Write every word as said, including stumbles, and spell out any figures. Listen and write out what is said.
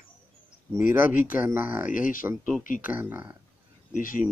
मेरा भी कहना है, यही संतों की कहना है, ऋषि।